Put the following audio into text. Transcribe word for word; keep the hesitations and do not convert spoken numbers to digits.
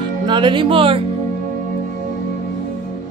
Not anymore.